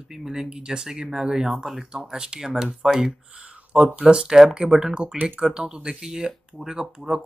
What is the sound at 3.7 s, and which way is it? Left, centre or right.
Speech, right.